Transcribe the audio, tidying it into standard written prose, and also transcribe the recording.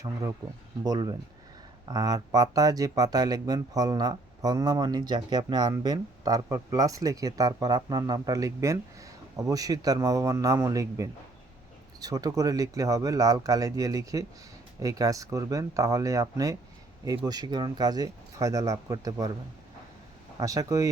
সংগ্রহ বলবেন। আর পাতা, যে পাতায় লিখবেন ফলনা, ফলনা মানে যাকে আপনি আনবেন, তারপর প্লাস লিখে তারপর আপনার নামটা লিখবেন। অবশ্যই তার মা বাবার নামও লিখবেন। ছোট করে লিখলে হবে, লাল কালি দিয়ে লিখে এই কাজ করবেন, তাহলে আপনি এই বশীকরণ কাজে ফায়দা লাভ করতে পারবেন। আশা করি।